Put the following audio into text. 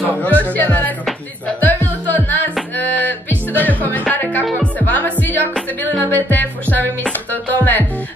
Još jedna rajska ptica. To je bilo to od nas. Pišite dolje u komentare kako vam se vama sviđa ako ste bili na BTF-u, šta vi mislite o tome.